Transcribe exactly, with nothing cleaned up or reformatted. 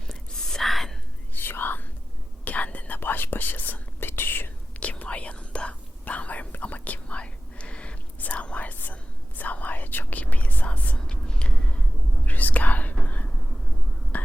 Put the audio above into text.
Sen şu an kendinle baş başasın. Bir düşün. Kim var yanında? Ben varım ama kim var? Sen varsın. Sen var ya, çok iyi bir insansın. Rüzgar.